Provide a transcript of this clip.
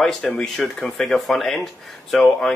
Then we should configure front end. So I'm